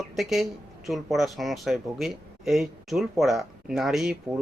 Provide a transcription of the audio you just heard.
প্রত্যেকেই চুল পড়ার সমস্যায় ভুগি। এই চুল পড়া নারী, পুরুষ।